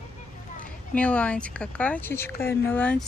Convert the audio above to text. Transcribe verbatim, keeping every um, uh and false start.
Міланська качечка, міланські.